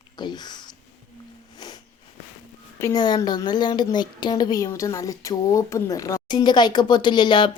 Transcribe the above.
Guys. പിന്നെ കണ്ടോ, നല്ല അങ്ങോട്ട് നെറ്റാണ്ട് പെയ്യുമ്പോൾ നല്ല ചുവപ്പ് നിറം. ഇതിന്റെ കൈക്കപ്പൊത്തില്ലല്ലോ.